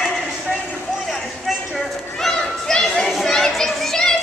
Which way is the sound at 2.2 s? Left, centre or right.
Centre.